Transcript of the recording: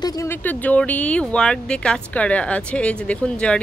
কিন্তু একটু জরি ওয়ার্ক দিয়ে কাজ করা আছে। এই যে দেখুন জরি।